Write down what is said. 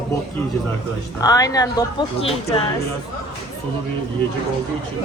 Bok yiyeceğiz arkadaşlar. Aynen, tteokbokki yiyeceğiz. Biraz sulu bir yiyecek olduğu için.